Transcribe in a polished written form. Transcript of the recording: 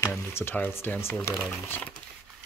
And it's a tile stencil that I used.